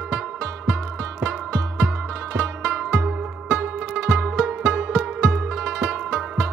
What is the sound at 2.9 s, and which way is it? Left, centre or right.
Zither, right.